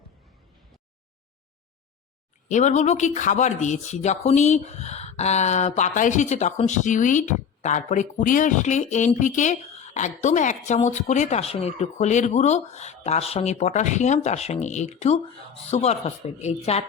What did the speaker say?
এবার বলবো কি খাবার দিয়েছি। যখনই পাতা এসেছে তখন সিউইড, তারপরে কুড়ি আসলে এনপিকে একদম 1 চামচ করে, তার সঙ্গে একটু খোলের গুঁড়ো, তার সঙ্গে পটাশিয়াম, তার সঙ্গে একটু সুপার ফসফেট, এই 4।